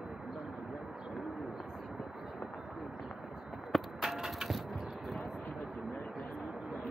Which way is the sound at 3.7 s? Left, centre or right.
Centre.